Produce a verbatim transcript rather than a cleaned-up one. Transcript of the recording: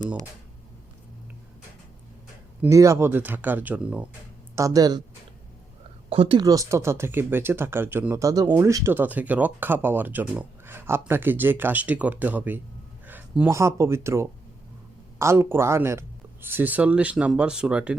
নিরাপদে থাকার জন্য, তাদের ক্ষতিগ্রস্ততা থেকে বেঁচে থাকার জন্য, তাদের অনিষ্টতা থেকে রক্ষা পাওয়ার জন্য আপনাকে যে কাজটি করতে হবে, মহাপবিত্র আল কোরআনের ছেচল্লিশ নম্বর সূরাটি।